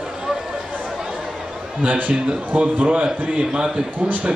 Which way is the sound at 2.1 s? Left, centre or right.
Right.